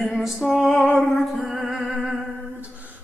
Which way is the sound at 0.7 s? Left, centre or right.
Left.